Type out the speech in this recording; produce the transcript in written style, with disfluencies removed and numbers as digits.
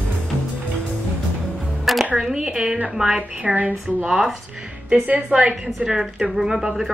I'm currently in my parents' loft. This is like considered the room above the